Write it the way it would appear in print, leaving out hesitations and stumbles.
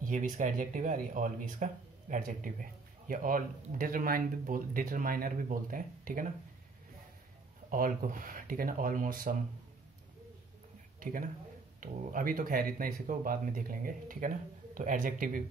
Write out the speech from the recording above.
ये भी इसका एडजेक्टिव है और ये ऑल भी इसका एडजेक्टिव है। ये ऑल डिटरमाइनर भी बोलते हैं, ठीक है ना, ऑल को, ठीक है ना, ऑलमोस्ट सम, ठीक है ना। तो अभी तो खैर इतना, इसी को बाद में देख लेंगे, ठीक है ना। तो एडजेक्टिव।